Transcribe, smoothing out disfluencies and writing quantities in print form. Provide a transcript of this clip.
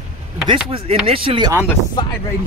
This was initially on the side right